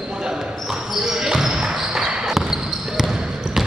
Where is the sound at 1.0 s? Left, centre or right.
Centre.